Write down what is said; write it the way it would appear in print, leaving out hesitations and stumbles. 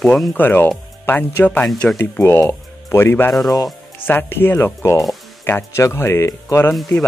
ପୁଅଙ୍କର ପାଞ୍ଚ ପାଞ୍ଚଟି ପୁଅ, ପରିବାରର 60 ଲୋକ କାଚ ଘରେ କରନ୍ତି।